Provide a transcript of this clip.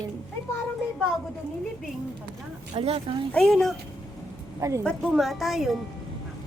Ay, parang may bago doon nilibing. Ala, tangay. Ayun oh. Alin? Ba't bumata yun?